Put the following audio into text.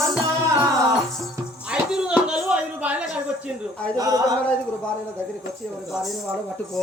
ఐదుగురు దొంగలు ఐదుగురు భార్యల కాడికి వచ్చిండ్రు. ఐదుగురు దొంగలు ఐదుగురు భార్యల దగ్గరికి వచ్చి ఎవరి భార్యను వాళ్ళు పట్టుకో.